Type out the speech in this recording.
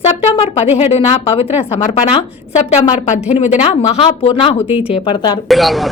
September 17న పవిత్ర సమర్పణ, September 18న మహాపూర్ణాహుతి చేపడతారు.